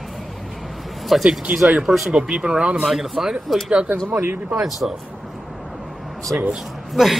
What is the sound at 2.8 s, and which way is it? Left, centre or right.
Speech, centre.